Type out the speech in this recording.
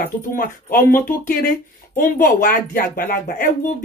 Tó máa ọmọ tó kéré ó ń bọ̀ wá di àgbàlagbà. Ẹ wo.